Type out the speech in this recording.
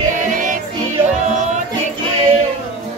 Quieres y yo te quiero.